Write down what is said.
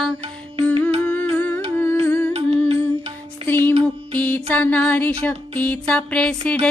स्त्री मुक्तीचा, नारी शक्तीचा प्रेसिडेंट.